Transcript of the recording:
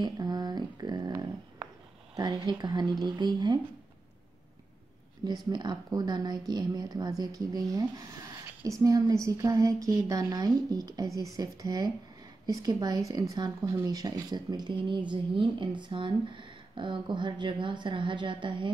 एक तारीख़ी कहानी ली गई है जिसमें आपको दानाई की अहमियत वाज़ेह की गई है। इसमें हमने सीखा है कि दानाई एक ऐसी सिफ़त है जिसके बाइस इंसान को हमेशा इज़्ज़त मिलती है, यानी ज़हीन इंसान को हर जगह सराहा जाता है।